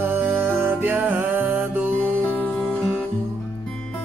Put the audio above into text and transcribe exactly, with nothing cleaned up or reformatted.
A dor.